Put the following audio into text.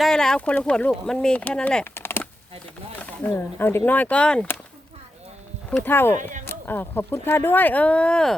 ได้แล้วเอาคนละขวดลูกมันมีแค่นั้นแหละ เออเอาเด็กน้อยก่อน ผู้เฒ่าขอบคุณค่าด้วย เออ